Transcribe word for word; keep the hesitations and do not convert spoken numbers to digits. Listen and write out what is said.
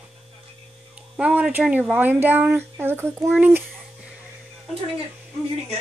Might want to turn your volume down as a quick warning. I'm turning it, I'm muting it.